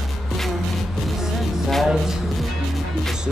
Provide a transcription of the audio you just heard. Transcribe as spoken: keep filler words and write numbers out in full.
Inside.